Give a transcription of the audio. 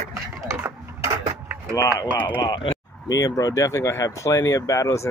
Lock, lock, lock. Me and bro definitely gonna have plenty of battles.